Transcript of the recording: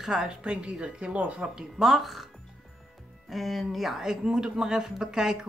Springt iedere keer los wat niet mag. En ja, ik moet het maar even bekijken.